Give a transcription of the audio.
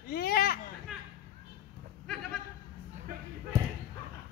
Iya.